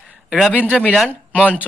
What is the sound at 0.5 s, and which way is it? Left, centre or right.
Speech, right.